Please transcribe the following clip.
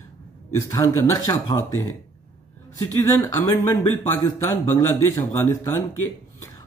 स्थान का नक्शा फाड़ते हैं। Citizen amendment bill Pakistan, Bangladesh, Afghanistan के।